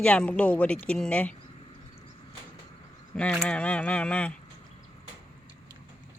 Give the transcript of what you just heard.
ย่านบักโดบ่ได้กินเด้ มามามามามา